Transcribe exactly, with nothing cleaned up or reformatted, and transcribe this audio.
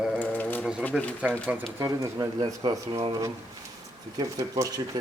Розробити детальний план території на земельній ділянці з кадастровим номером таким та площею.